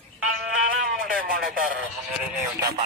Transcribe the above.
Nanam di monitor mengiringi ucapan.